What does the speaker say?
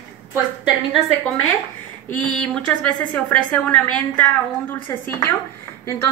Pues terminas de comer y muchas veces se ofrece una menta o un dulcecillo. Entonces